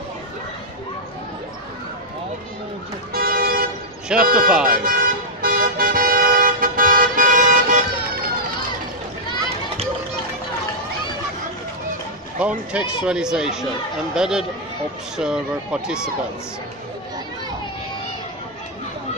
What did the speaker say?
Chapter 5. Contextualization, Embedded Observer Participants.